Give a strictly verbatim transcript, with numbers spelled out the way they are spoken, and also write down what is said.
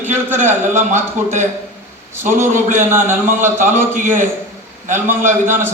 ಕೇಳ್ತಾರೆ, ಅಲ್ಲೆಲ್ಲ ಮಾತು ಕೊಟ್ಟೆ. ಸೋಲೂರು ಹೋಬಳಿಯನ್ನ ನೆಲಮಂಗಲ ತಾಲೂಕಿಗೆ, ನೆಲಮಂಗಲ ವಿಧಾನಸಭೆ.